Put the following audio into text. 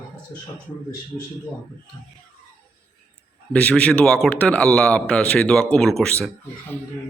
কাছে সবসময় বেশি বেশি দোয়া করতাম। বেশি বেশি দোয়া করতেন, আল্লাহ আপনার সেই দোয়া কবুল করছে। আলহামদুলিল্লাহ।